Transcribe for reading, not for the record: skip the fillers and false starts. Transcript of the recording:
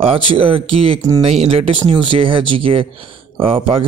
आज की एक नई लेटेस्ट न्यूज़ ये है जी कि।